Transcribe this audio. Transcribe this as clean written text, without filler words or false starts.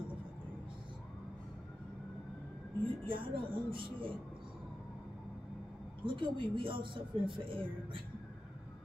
Motherfuckers. Y'all don't own shit. Look at we all suffering for air.